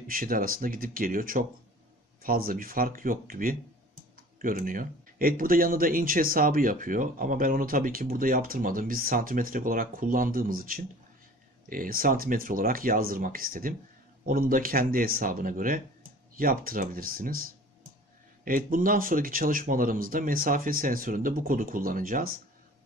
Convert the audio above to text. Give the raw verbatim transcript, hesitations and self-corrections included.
yetmiş yedi arasında gidip geliyor. Çok fazla bir fark yok gibi görünüyor. Evet, burada yanında inç hesabı yapıyor. Ama ben onu tabii ki burada yaptırmadım. Biz santimetre olarak kullandığımız için e, santimetre olarak yazdırmak istedim. Onun da kendi hesabına göre yaptırabilirsiniz. Evet, bundan sonraki çalışmalarımızda mesafe sensöründe bu kodu kullanacağız.